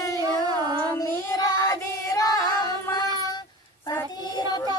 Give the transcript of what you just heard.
Mira di Rama.